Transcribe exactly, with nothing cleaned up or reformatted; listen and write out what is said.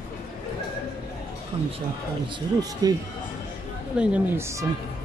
Końca ulicy Ruskiej. Kolejne miejsce.